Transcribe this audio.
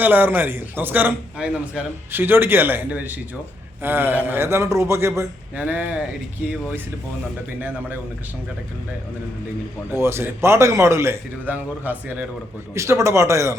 കലാകാരനായിരിക്കും. നമസ്കാരം. ഹായ്, നമസ്കാരം. ഷിജോ ഇടുക്കിയല്ലേ? എന്റെ പേര് ഷിജോ. ഏതാണ് ട്രൂപ്പൊക്കെ ഇപ്പൊ? ഞാൻ ഇടുക്കി വോയിസിൽ പോകുന്നുണ്ട്. പിന്നെ നമ്മുടെ ഉണ്ണികൃഷ്ണൻ കടക്കലിന്റെ ഒന്ന് രണ്ട് ടീമിൽ പോകുന്നുണ്ട്. ഓ ശരി. പാട്ടൊക്കെ പാടൂല്ലേ? തിരുവിതാംകൂർ ഹാസ്യകലയുടെ കൂടെ പോയിട്ടുണ്ട്. ഇഷ്ടപ്പെട്ട പാട്ട് ഏതാണ്?